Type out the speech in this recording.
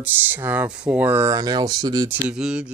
For an LCD TV.